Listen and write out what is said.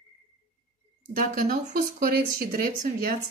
Dacă n-au fost corecți și drepți în viață,